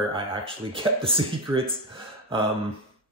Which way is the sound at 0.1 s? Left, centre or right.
Centre.